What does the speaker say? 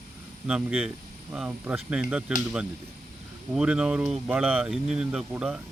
ನಮಗೆ ಪ್ರಶ್ನೆಯಿಂದ ತಿಳಿದು ಬಂದಿದೆ. ಊರಿನವರು ಭಾಳ ಹಿಂದಿನಿಂದ ಕೂಡ.